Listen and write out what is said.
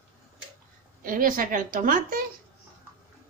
Le voy a sacar el tomate.